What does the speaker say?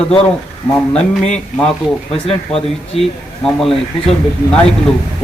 దూరం నమ్మి మాకు ప్రెసిడెంట్ పదవి ఇచ్చి మమ్మల్ని కూర్చోబెట్టిన నాయకులు.